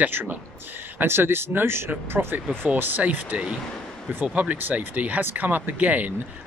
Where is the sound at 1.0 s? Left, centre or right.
Right.